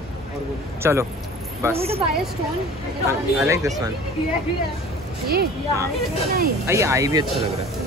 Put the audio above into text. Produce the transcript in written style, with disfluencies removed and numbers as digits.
चलो बस। I like this one. ये? हाँ। ये आई भी अच्छा लग रहा है।